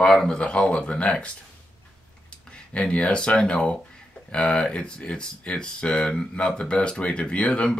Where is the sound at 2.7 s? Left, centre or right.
Centre.